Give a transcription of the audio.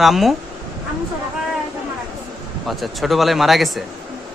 আম্মু? আম্মু ছোটবেলায় মারা গেছে। আচ্ছা, ছোটবেলায় মারা গেছে।